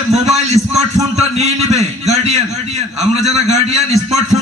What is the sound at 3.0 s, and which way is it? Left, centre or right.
A man's voice, centre.